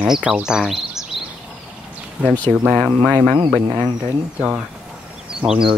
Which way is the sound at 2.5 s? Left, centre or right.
Right.